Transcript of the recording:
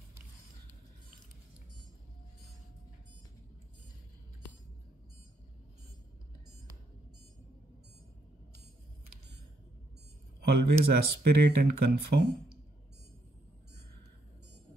Always aspirate and confirm.